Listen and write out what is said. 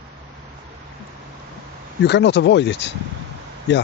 You cannot avoid it. Yeah.